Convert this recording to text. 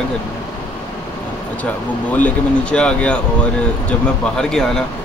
करनी है। अच्छा, वो बोल लेके मैं नीचे आ गया और जब मैं बाहर गया ना।